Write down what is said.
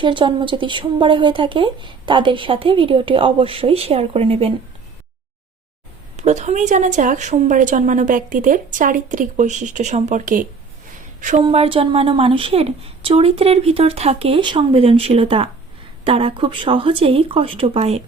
জন্ম যদি সোমবারে হয়ে থাকে তাদের সাথে ভিডিওটি অবশ্যই শেয়ার করে নেবেন। প্রথমেই জানা যাক সোমবারে জন্মানো ব্যক্তিদের চারিত্রিক বৈশিষ্ট্য সম্পর্কে। সোমবার জন্মানো মানুষের চরিত্রের ভিতর থাকে সংবেদনশীলতা। তারা খুব সহজেই কষ্ট পায়।